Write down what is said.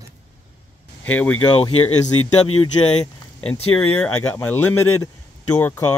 Here we go. Here is the WJ interior. I got my limited door card.